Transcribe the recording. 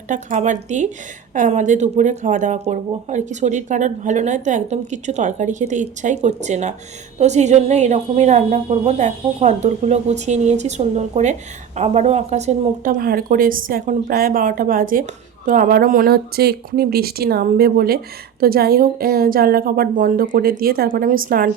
একটা খাবার দিই আমাদের দুপুরে খাওয়া দাওয়া করব আর কি। শরীর কারোর ভালো নয়, তো একদম কিচ্ছু তরকারি খেতে ইচ্ছাই করছে না, তো সেই জন্য এরকমই রান্না করব। দেখো ঘরদোরগুলো গুছিয়ে নিয়েছি সুন্দর করে। আবারও আকাশের মুখটা ভার করে এসছে, এখন প্রায় 12টা বাজে। তো আবারও মনে হচ্ছে এক্ষুনি বৃষ্টি নামবে বলে। তো যাই হোক, জানলা কপাট বন্ধ করে দিয়ে তারপরে আমি স্নান।